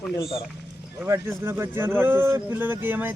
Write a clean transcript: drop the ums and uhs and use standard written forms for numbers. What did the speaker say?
పట్టించుకుని వచ్చిండ్రు. పిల్లలకి ఏమైతే.